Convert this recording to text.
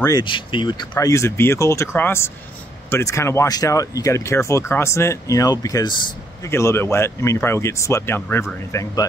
Bridge that you would probably use a vehicle to cross, but it's kind of washed out. You got to be careful of crossing it, you know, because you get a little bit wet. I mean, you probably will get swept down the river or anything, but.